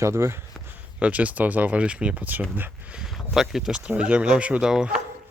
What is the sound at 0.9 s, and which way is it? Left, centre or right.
Speech, centre.